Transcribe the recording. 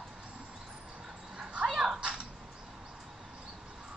はや。